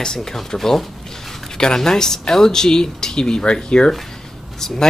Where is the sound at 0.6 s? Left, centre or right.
Centre.